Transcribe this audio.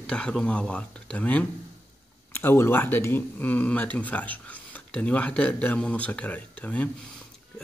اتحدوا مع بعض، تمام. أول واحدة دي ما تنفعش، تاني واحدة ده monosaccharide، تمام.